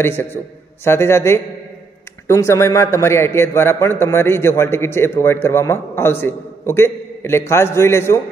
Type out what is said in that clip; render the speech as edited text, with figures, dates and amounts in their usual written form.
કરી શકશો. સાથે સાથે ટૂંક સમયમાં તમારી આઈટીઆઈ દ્વારા પણ તમારી જે હોલ ટિકિટ છે એ પ્રોવાઈડ કરવામાં આવશે. ઓકે, એટલે ખાસ જોઈ લેશો.